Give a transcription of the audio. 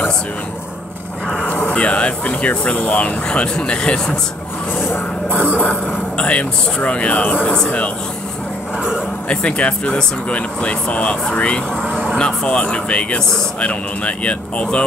Soon. Yeah, I've been here for the long run, and I am strung out as hell. I think after this I'm going to play Fallout 3. Not Fallout New Vegas, I don't own that yet. Although